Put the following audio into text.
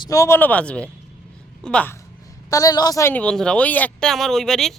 স্নোবলও বাঁচবে। বাহ, তাহলে লস হয়নি বন্ধুরা। ওই একটা আমার ওই বাড়ির।